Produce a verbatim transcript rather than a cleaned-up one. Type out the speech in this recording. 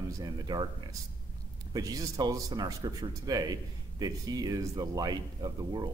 And the darkness. But Jesus tells us in our scripture today that he is the light of the world.